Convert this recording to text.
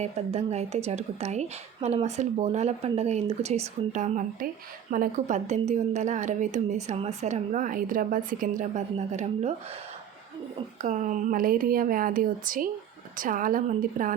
బద్ధంగా అయితే జరుగుతాయి. మనం అసలు బోనాల పండుగ ఎందుకు చేసుకుంటామంటే, మనకు 1869 సంవత్సరంలో హైదరాబాద్ సికింద్రాబాద్ నగరంలో ఒక మలేరియా వ్యాధి వచ్చి చాలామంది.